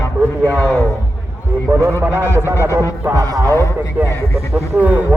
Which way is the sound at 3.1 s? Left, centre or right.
Right.